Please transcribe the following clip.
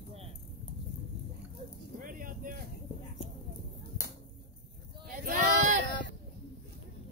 Ready out there. Heads up!